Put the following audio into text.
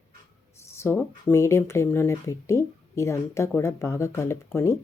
So medium ఫ్లేమ్లోనే పెట్టి ఇదంతా కూడా బాగా కలుపుకొని.